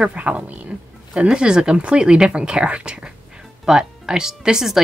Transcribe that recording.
For Halloween. Then this is a completely different character, but this is